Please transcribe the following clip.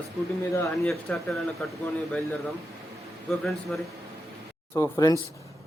Scooty మీద honey extractor అయినా కట్టుకొని బయలుదేరదాం. గో ఫ్రెండ్స్ మరి. So friends,